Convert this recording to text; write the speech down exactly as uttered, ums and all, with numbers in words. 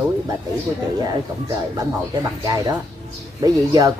Núi bà tỷ của chị ở cổng trời, bà ngồi cái bàn chai đó. Bởi vì giờ.